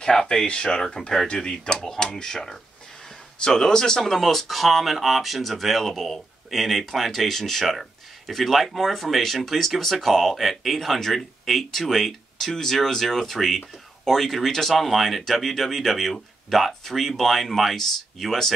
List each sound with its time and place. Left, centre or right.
0.0 s speech: centre
1.5 s speech: centre
4.1 s speech: centre